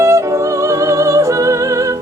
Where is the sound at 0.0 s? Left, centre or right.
Right.